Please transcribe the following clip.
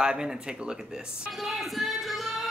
Dive in and take a look at this. Los Angeles!